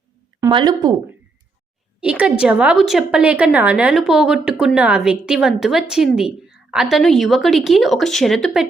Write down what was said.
మలుపు. ఇక జవాబు చెప్పలేక నాణేలు పోగొట్టుకున్న ఆ వ్యక్తి వంతు వచ్చింది. అతను యువకుడికి ఒక షరతు.